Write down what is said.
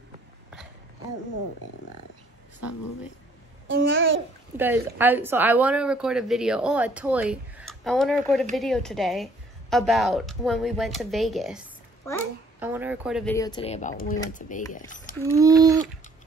I'm moving, Mommy. It's not moving. And I, Guys, I want to record a video. Oh, a toy. I want to record a video today about when we went to Vegas. What? I want to record a video today about when we went to Vegas.